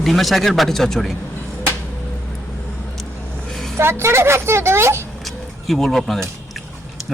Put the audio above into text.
ডিমের শাকের বাটি চচ্চড়ি। চচ্চড়ি খাচ্ছ তুমি? কি বলবো আপনাদের।